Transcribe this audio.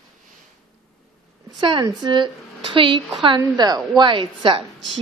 站姿推髋的外展肌。